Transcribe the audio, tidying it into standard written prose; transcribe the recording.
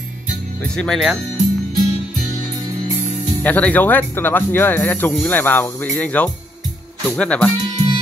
Vị trí máy lén. Em sẽ đánh dấu hết, tức là bác nhớ là sẽ trùng cái này vào vị trí đánh dấu, trùng hết này vào.